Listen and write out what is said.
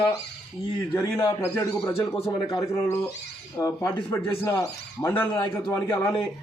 ఈ జరిగిన ప్రతి అడుగు ప్రజల కోసం అనే కార్యక్రమంలో పార్టిసిపేట్ చేసిన మండల నాయకత్వానికి, అలానే.